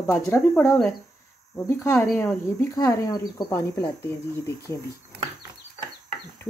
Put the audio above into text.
बाजरा भी पड़ा हुआ है, वो भी खा रहे हैं और ये भी खा रहे हैं और इनको पानी पिलाते हैं जी। ये देखिए अभी।